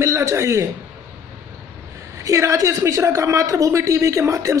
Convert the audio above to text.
मिलना चाहिए। ये राजेश मिश्रा का मातृभूमि टीवी के माध्यम।